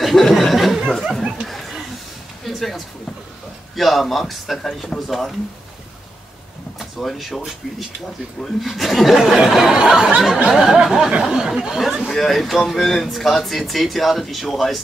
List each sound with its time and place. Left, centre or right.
0.0 s a sound: centre
3.7 s speech: centre
7.0 s speech: centre
8.4 s speech: centre
9.8 s a sound: centre
12.2 s speech: centre